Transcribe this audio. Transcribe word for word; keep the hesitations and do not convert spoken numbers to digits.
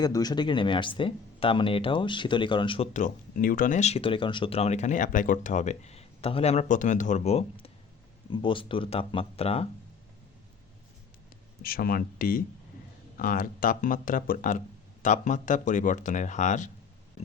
দুইশো ডিগ্রি নেমে আসছে, তার মানে এটাও শীতলীকরণ সূত্র, নিউটনের শীতলীকরণ সূত্র আমরা এখানে অ্যাপ্লাই করতে হবে। তাহলে আমরা প্রথমে ধরব বস্তুর তাপমাত্রা সমান টি, আর তাপমাত্রা আর তাপমাত্রা পরিবর্তনের হার।